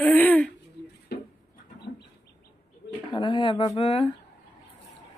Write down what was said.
थानो हायाबाबो।